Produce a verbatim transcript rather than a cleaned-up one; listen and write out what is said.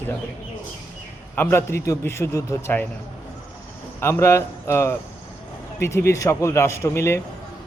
যাবে। আমরা তৃতীয় বিশ্বযুদ্ধ চাই না। আমরা পৃথিবীর সকল রাষ্ট্র মিলে।